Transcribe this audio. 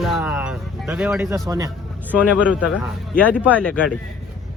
दगेवाडीचा सोन्या. सोन्या बरोबर होता का? या आधी पाहिल्या गाडी?